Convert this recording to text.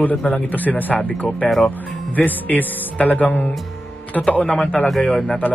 Ulit na lang ito sinasabi ko, pero this is talagang totoo naman talaga yon na talagang.